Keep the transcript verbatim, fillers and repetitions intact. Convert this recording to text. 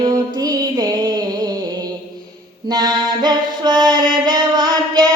ನಾದಸ್ವರದ ವಾದ್ಯ.